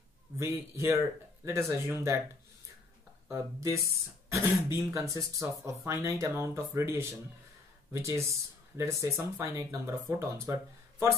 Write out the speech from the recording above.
We here, let us assume that this beam consists of a finite amount of radiation, which is, let us say, some finite number of photons. But for